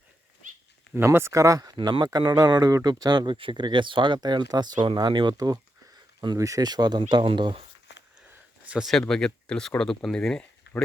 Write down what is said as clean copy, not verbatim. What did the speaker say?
ನಮಸ್ಕಾರ, ನಮ್ಮ ಕನ್ನಡ ನಾಡು YouTube channel ವೀಕ್ಷಕರಿಗೆ ಸ್ವಾಗತ ಹೇಳ್ತಾ, ಸೊ ನಾನಿವತ್ತು ಒಂದು ವಿಶೇಷವಾದಂಥ ಒಂದು ಸಸ್ಯದ ಬಗ್ಗೆ ತಿಳಿಸ್ಕೊಡೋದಕ್ಕೆ ಬಂದಿದ್ದೀನಿ. ನೋಡಿ.